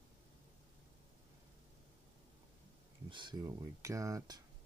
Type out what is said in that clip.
Let's see what we got.